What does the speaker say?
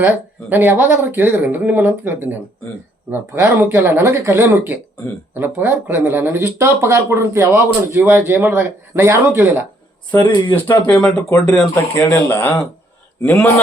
ನಾನು ಯಾವಾಗಾದ್ರೂ ಕೇಳಿದ್ರೇನ್ರಿ ನಿಮ್ಮನ್ನ ಅಂತ ಕೇಳ್ತೀನಿ ನಾನು. ನನ್ನ ಪಗಾರ ಮುಖ್ಯ ಅಲ್ಲ, ನನಗೆ ಕಲೆ ಮುಖ್ಯ. ನನ್ನ ಪಗಾರ ಕೊಳಮಿಲ್ಲ, ನನಗೆ ಇಷ್ಟ ಪಗಾರ ಕೊಡ್ರಿ ಅಂತ ಯಾವಾಗ ನನ್ನ ಜೀವ ಜಯಮಾನದಾಗ ನಾ ಯಾರನ್ನೂ ಕೇಳಿಲ್ಲ. ಸರಿ, ಎಷ್ಟ ಪೇಮೆಂಟ್ ಕೊಡ್ರಿ ಅಂತ ಕೇಳಿಲ್ಲ ನಿಮ್ಮನ್ನ.